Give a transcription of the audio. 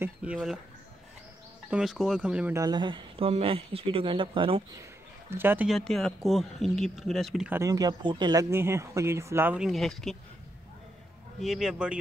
ये वाला, तो मैं इसको और गमले में डाला है। तो अब मैं इस वीडियो का एंड अप कर रहा हूँ। जाते जाते आपको इनकी प्रोग्रेस भी दिखाता हूँ कि आप फूटने लग गए हैं और ये जो फ्लावरिंग है इसकी ये भी अब बड़ी।